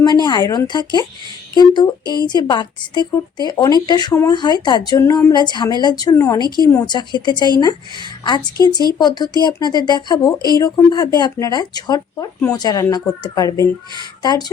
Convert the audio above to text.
পরিমাণে আয়রন থাকে, কিন্তু এই যে বাছতে করতে অনেকটা সময় হয়, তার জন্য আমরা ঝামেলার জন্য অনেকেই মোচা খেতে চাই না। আজকে যেই পদ্ধতি আপনাদের দেখাবো, এইরকমভাবে আপনারা ঝটপট মোচা রান্না করতে পারবেন। তার জন্য।